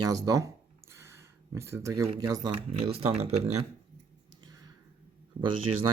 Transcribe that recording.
Gniazdo. Niestety takiego gniazda nie dostanę pewnie. Chyba że gdzieś znajdę.